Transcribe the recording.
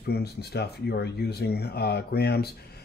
Spoons and stuff, you are using grams.